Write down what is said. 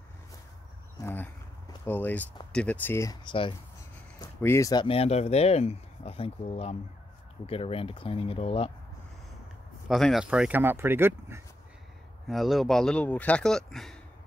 All these divots here. So we use that mound over there, and I think we'll get around to cleaning it all up. I think that's probably come up pretty good. Little by little we'll tackle it.